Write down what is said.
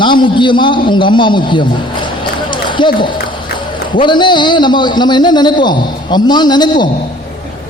நான் முக்கியமா உங்கள் அம்மா முக்கியமா கேட்போம். உடனே நம்ம என்ன நினைப்போம்? அம்மான்னு நினைப்போம்.